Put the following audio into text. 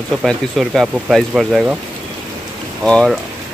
3500 रुपये आपको प्राइस पड़ जाएगा। और।